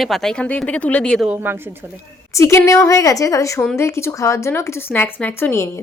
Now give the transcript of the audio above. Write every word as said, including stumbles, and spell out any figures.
পাতা এখান থেকে থেকে তুলে দিয়ে দেবো মাংসের ঝোলে। চিকেন নেওয়া হয়ে গেছে, তাতে সন্ধ্যে কিছু খাওয়ার জন্য কিছু স্ন্যাক্স স্ন্যাক্সও নিয়ে নিয়েছি।